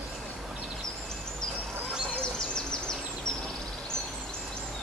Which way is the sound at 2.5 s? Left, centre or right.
Centre.